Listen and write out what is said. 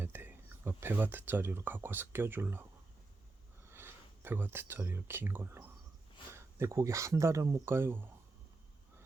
돼. 100와트짜리로 갖고 와서 껴주려고. 100와트짜리로 긴 걸로. 근데 거기 한 달을 못 가요.